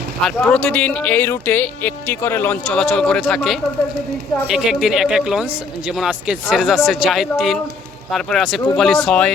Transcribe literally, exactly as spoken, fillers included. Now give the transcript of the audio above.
আর প্রতিদিন এই রুটে একটি করে লঞ্চ চলাচল করে থাকে, এক এক দিন এক এক লঞ্চ। যেমন আজকে ছেড়ে যাচ্ছে জাহিদ তিন, তারপরে আছে পূবালী ছয়।